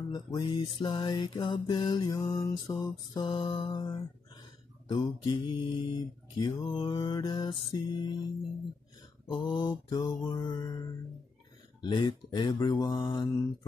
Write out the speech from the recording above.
Ways like a billions of stars to give cure the sea of the world. Let everyone.